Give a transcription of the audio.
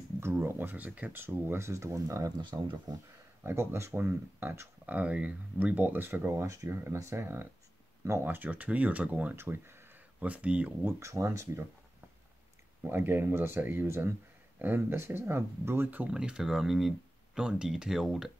Grew up with as a kid, so this is the one that I have nostalgia for. I got this one, actually, I rebought this figure last year in a set, not last year, 2 years ago actually, with the Luke's Landspeeder. Again, was a set he was in, and this is a really cool minifigure. I mean, he's not detailed.